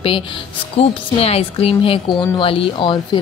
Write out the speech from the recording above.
पे स्कूप्स में आइसक्रीम है कोन वाली और फिर।